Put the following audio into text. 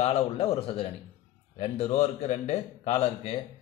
காலம் உள்ள ஒரு சதுரணி. 2 ரோ இருக்குது, 2 காலம் இருக்குது.